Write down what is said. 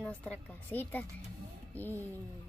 Nuestra casita y.